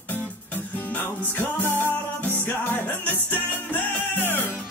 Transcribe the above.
Mountains come out of the sky and they stand there.